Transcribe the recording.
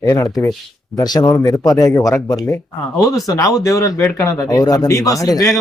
ಏನ್ ಹೇಳ್ತೀವಿ, ದರ್ಶನ್ ಅವರು ನಿರಪರಾಧಿಯಾಗಿ ಹೊರಗೆ ಬರ್ಲಿ. ಹೌದು ಸರ್, ನಾವು ದೇವರಲ್ಲಿ ಬೇಡ್ಕೊಳೋದು ಅದೇ. ಅವ್ರು ಅದನ್ನ ಡಿ ಬಾಸ್ ಬೇಗ.